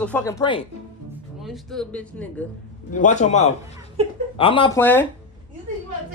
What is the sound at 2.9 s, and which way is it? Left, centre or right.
Speech, left.